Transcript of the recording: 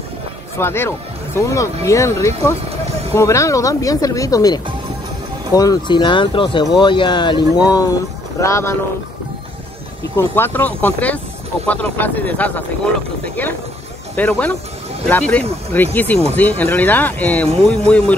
Suadero. Son unos bien ricos. Como verán, los dan bien serviditos, miren. Con cilantro, cebolla, limón, rábano. Y con tres o cuatro clases de salsa, según lo que usted quiera. Pero bueno, riquísimo. Riquísimo, sí. En realidad, muy, muy, muy